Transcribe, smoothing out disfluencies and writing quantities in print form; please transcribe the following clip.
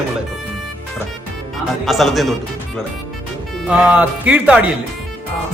ആ സ്ഥലത്ത് തൊട്ട് പിള്ളേരെ. കീഴ്ത്താടിയല്ലേ?